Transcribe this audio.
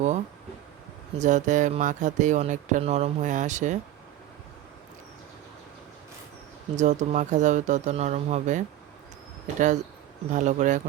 যাতে মাখাতেই অনেকটা নরম হয়ে আসে। যত মাখা যাবে তত নরম হবে। এটা ভালো করে এখন।